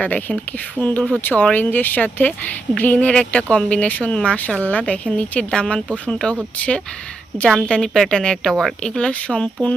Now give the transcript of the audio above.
দেখেন কি সুন্দর হচ্ছে অরেঞ্জের সাথে গ্রিনের একটা কম্বিনেশন, মাশাআল্লাহ। দেখেন নিচের দামান পোষণটা হচ্ছে জামদানি প্যাটার্নের একটা ওয়ার্ক। এগুলো সম্পূর্ণ।